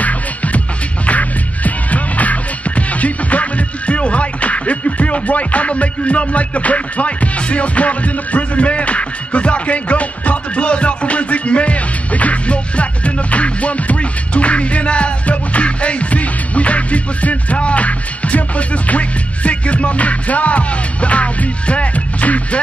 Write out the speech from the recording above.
Keep it coming if you feel hype. If you feel right, I'ma make you numb like the bass pipe. See, I'm smarter than the prison man, cause I can't go pop the bloods out forensic man. It gets no blacker than the 313. Too many N-I-double-G-A-Z. We 80% high. Tempers is quick, sick is my mental. The I'll be back, she's back.